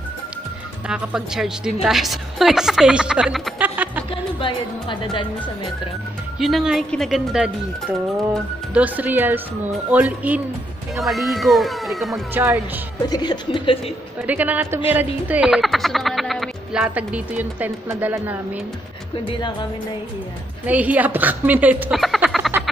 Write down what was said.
Nakakapag-charge din tayo sa mga station. Magkano bayad mo kada daan mo sa metro? Yun na nga yung kinaganda dito. 2 riyals mo, all in. Pwede ka maligo, pwede ka mag-charge. Pwede ka tumira dito. Pwede ka na nga tumira dito eh. Gusto na nga namin. Latag dito yung tent na dala namin. Kundi lang kami nahihiya. Nahihiya pa kami na ito.